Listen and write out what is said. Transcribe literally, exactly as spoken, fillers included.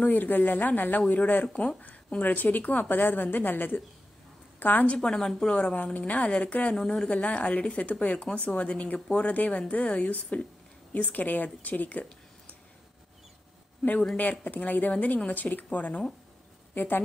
நுண்ணுயிர்களெல்லாம் நல்லா உயிரோடு இருக்கும். உங்களோட செடிக்கும் அப்போ தான் அது வந்து நல்லது. காஞ்சி போன மண்புழு உரம் வாங்கினீங்கன்னா அதில் இருக்கிற நுண்ணுயிர்கள்லாம் ஆல்ரெடி செத்து போயிருக்கும். ஸோ அது நீங்கள் போடுறதே வந்து யூஸ்ஃபுல் யூஸ் கிடையாது செடிக்கு. இந்த மாதிரி உருண்டையாக இருக்குது பார்த்தீங்களா, இதை வந்து நீங்கள் உங்கள் செடிக்கு போடணும். இதை தண்ணி.